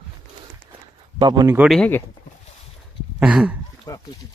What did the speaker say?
બાપુની ઘોડી હે કે?